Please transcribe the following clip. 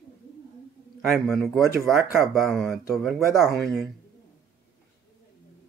Ai, mano, o God vai acabar, mano. Tô vendo que vai dar ruim, hein.